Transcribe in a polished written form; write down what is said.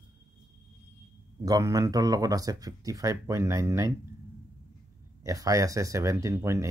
গভমেণ্টৰ লগত আছে 55.99, FI আছে 17.